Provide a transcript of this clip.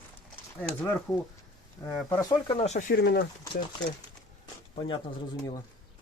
Зверху парасолька наша фірміна, це все понятно, зрозуміло.